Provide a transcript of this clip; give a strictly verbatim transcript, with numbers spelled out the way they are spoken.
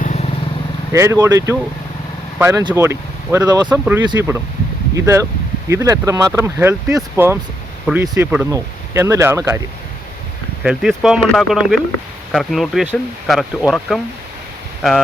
ഏഴ് കോടി ടു പതിനഞ്ച് കോടി ഒരു ദിവസം പ്രൊഡ്യൂസ് ചെയ്യപ്പെടും. ഇത് ഇതിലെത്രമാത്രം healthy sperms produce ചെയ്യപ്പെടുന്നു എന്നതിലാണ് കാര്യം. ഹെൽത്തി സ്പേം ഉണ്ടാക്കണമെങ്കിൽ correct nutrition, correct ഉറക്കം.